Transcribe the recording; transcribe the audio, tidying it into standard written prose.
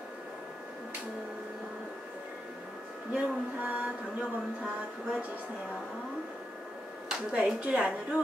빈혈검사, 당뇨검사 두 가지세요. 결과 일주일 안으로.